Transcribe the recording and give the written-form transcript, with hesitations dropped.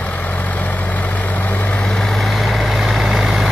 (no speech)